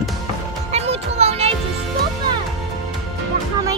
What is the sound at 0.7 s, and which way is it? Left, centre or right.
Music, centre.